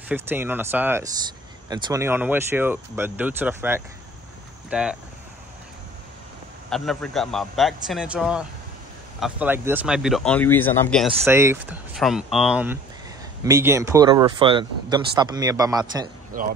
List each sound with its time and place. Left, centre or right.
0.1 s speech: centre
6.7 s speech: centre
16.3 s speech: right